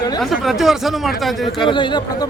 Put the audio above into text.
ಅಂತ ಪ್ರತಿ ವರ್ಷನೂ ಮಾಡ್ತಾ ಇದ್ದೀವಿ. ಇದೇ ಪ್ರಥಮ.